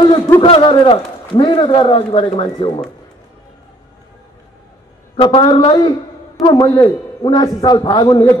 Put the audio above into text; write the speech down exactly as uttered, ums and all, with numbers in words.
मैले दुःख गरेर मेहनत गरेर अघि बढेको मान्छे हो म। तपाईहरुलाई मैले उनासी साल फागुन एक।